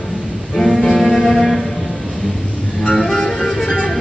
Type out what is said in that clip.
(no speech)